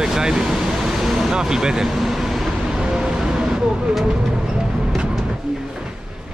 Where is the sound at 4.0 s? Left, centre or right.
Centre.